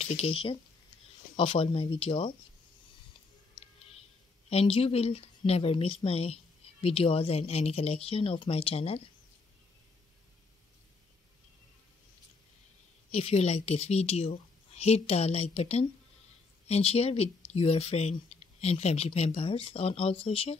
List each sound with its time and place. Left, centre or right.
0.0 s speech: left
4.5 s speech: left
13.1 s speech: left